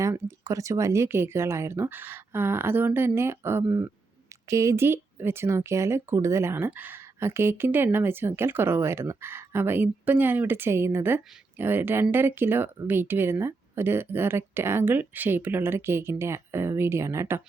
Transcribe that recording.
കുറച്ച് വലിയ കേക്കുകളായിരുന്നു. അതുകൊണ്ട് തന്നെ KG വെച്ച് നോക്കിയാൽ കൂടുതലാണ്, കേക്കിന്റെ എണ്ണം വെച്ച് നോക്കിയാൽ കുറവായിരുന്നു. അപ്പോൾ ഇപ്പം ഞാനിവിടെ ചെയ്യുന്നത് 2.5 കിലോ വെയിറ്റ് വരുന്ന ഒരു റെക്റ്റാങ്കിൾ ഷേപ്പിലുള്ളൊരു കേക്കിന്റെ വീഡിയോ ആണ് കേട്ടോ.